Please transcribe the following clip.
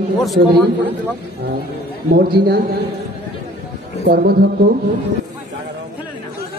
মর্জিনা কর্মাধ্যক্ষ।